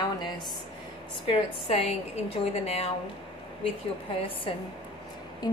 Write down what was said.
Nowness. Spirit saying, enjoy the now with your person.